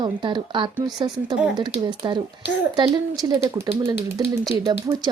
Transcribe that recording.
ఉంటారు. ఆత్మవిశ్వాసంతో ముందడుగు వేస్తారు. తల్లి నుంచి లేదా కుటుంబంలోని వృద్ధుల నుంచి డబ్బు వచ్చే